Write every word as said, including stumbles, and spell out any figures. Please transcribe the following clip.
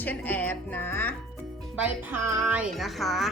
Ad นะ ใบพายนะคะ